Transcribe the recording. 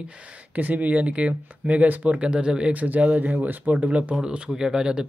किसी भी यानी कि मेगा स्पोर के अंदर जब एक से ज़्यादा जो है वो स्पोर डेवलप हो तो उसको क्या कहा जाता है?